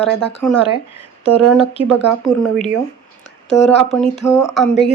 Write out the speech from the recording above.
आहे, दाखवणार आहे. तर नक्की बघा पूर्ण व्हिडिओ. तर आपण इथं आंबे.